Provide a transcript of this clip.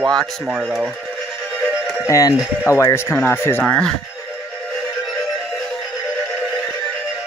Walks more though. And a wire's coming off his arm.